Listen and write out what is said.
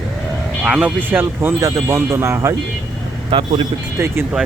Unofficial phone যাতে বন্ধ না হয় তার পরিপ্রেক্ষিতেই কিন্তু।